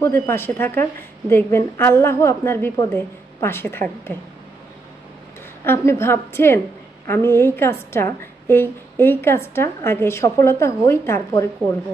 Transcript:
বিপদে পাশে থাকার, দেখবেন আল্লাহ আপনার বিপদে পাশে থাকবে। আপনি ভাবছেন আমি এই কাজটা আগে সফলতা হই তারপরে করব।